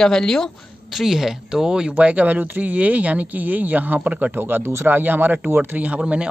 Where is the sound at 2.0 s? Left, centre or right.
Right.